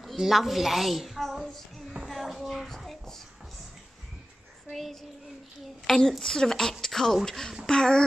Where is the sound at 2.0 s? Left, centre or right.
Centre.